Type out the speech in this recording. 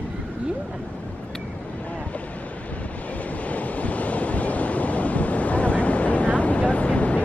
Yeah. Now we go to the